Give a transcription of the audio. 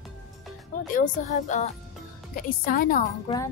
Oh, they also have a Gaisano Grand.